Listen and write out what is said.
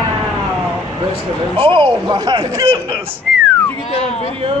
Wow. Best of everything. Oh my goodness! Did you get that on video?